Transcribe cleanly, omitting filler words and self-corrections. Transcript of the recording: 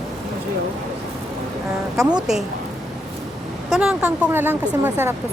Ah, kamote. Ito na lang, kangkong na lang kasi masarap to.